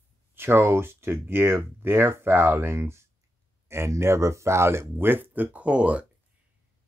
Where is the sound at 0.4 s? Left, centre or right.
Right.